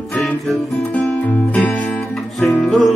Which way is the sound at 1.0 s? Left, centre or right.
Left.